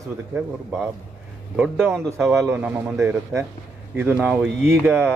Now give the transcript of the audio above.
ಒಂದು ದೊಡ್ಡ ಒಂದು ಸವಾಲು ನಮ್ಮ ಮುಂದೆ ಇರುತ್ತೆ. ಇದು ನಾವು ಈಗ.